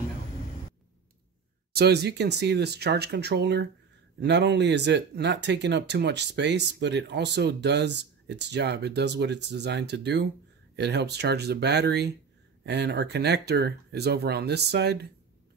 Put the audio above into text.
So as you can see, this charge controller, not only is it not taking up too much space, but it also does its job. It does what it's designed to do. It helps charge the battery, and our connector is over on this side.